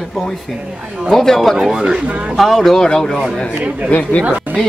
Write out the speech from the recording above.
Bom, enfim. Vamos ver a Aurora. A Aurora, é. Vem cá.